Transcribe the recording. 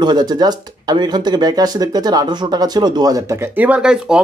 হয়ে যাচ্ছে। জাস্ট আমি এখান থেকে ব্যাকে আসছি, দেখতে পাচ্ছেন 1800 টাকা ছিল 2000 টাকা। এবার গাইজ।